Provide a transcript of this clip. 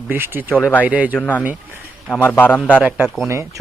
বৃষ্টি চলে বাইরে, এই জন্য আমি আমার বারান্দার একটা কোণে।